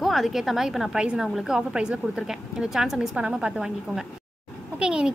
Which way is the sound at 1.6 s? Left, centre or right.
Centre.